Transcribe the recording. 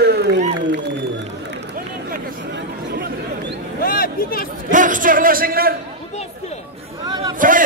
Bir quchoqlashinglar.